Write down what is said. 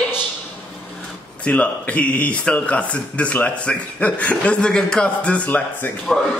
See, look, he still cussing dyslexic. This nigga cussed dyslexic.